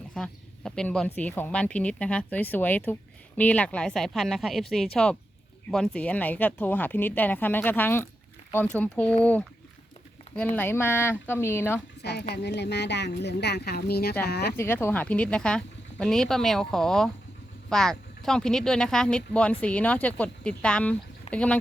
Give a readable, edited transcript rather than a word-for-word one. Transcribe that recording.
นะคะ ก็เป็นบอนสีของบ้านพินิจนะคะ สวยๆทุกมีหลากหลายสายพันธุ์นะคะ FC ชอบบอนสีอันไหนก็โทรหาพินิจได้นะคะแม้กระทั่งออมชมพู เงินไหลมาก็มีเนาะ ใช่ค่ะเงินไหลมาด่างเหลืองด่างขาวมีนะ จ้ะ คะ FC ก็โทรหาพินิจนะคะ วันนี้ป้าแมวขอฝากช่องพินิจด้วยนะคะ นิดบอนสีเนาะจะกดติดตามเป็นกำลัง